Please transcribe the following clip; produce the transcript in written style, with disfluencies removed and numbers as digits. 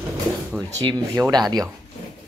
Gửi chim phiếu đà điểu.